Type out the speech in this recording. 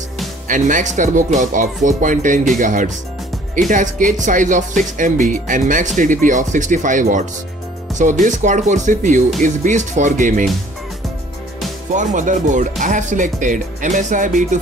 and max turbo clock of 4.10 GHz. It has cache size of 6 MB and max TDP of 65 watts. So this quad-core CPU is best for gaming. For motherboard, I have selected MSI B2.